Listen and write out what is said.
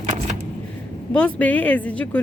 Bozbey'i ezici.